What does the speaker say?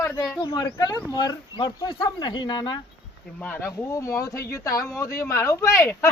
તું મરકલે મરતોય સમ નહીં નાના. તે મારા હું મોડું થઈ ગયું, તારે મોડું થઈ ગયું, મારો ભાઈ.